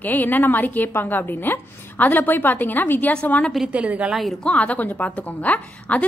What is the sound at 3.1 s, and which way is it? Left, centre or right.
Speech, centre.